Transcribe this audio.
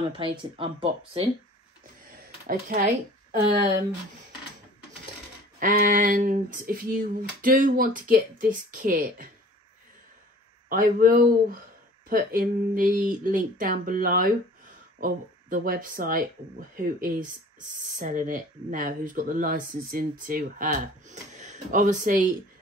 Painting unboxing. Okay, and if you do want to get this kit, I will put in the link down below of the website who is selling it now, who's got the licensing to her. Obviously,